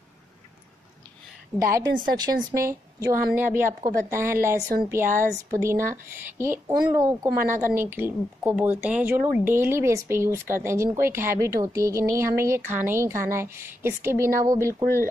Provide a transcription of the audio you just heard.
Diet instructions में जो हमने अभी आपको बताया है, लहसुन, प्याज, पुदीना, ये उन लोगों को मना करने को बोलते हैं जो लोग डेली बेस पे यूज़ करते हैं, जिनको एक हैबिट होती है कि नहीं हमें ये खाना ही खाना है, इसके बिना वो बिल्कुल।